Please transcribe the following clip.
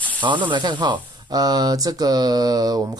好，那我们来看哈，这个我们。